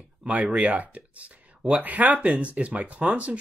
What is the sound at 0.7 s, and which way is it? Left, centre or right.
Speech, right.